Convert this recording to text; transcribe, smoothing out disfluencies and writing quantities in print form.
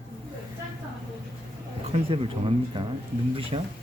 컨셉을 정합니다. 눈부셔?